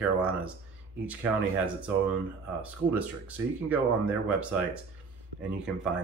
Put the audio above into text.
Carolinas, each county has its own school district. So you can go on their websites and you can find